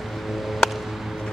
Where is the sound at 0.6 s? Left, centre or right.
Centre.